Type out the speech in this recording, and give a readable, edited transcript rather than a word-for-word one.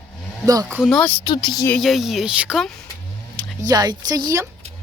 Так, у нас тут є яєчка. Яйця є.